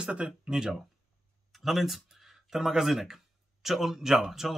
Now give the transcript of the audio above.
Niestety nie działa. No więc ten magazynek, czy on działa? Czy on